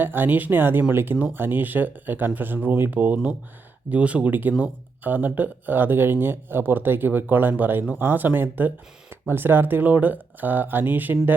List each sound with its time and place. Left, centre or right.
0.0 s speech: right